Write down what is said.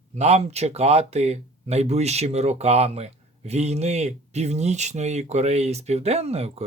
Нам чекати найближчими роками війни Північної Кореї з Південною Кореєю?